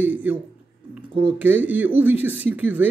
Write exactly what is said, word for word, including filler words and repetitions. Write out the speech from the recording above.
Eu coloquei, e o vinte e cinco que veio.